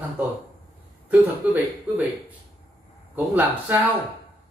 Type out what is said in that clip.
Thân tôi. Thưa thật quý vị, quý vị cũng làm sao?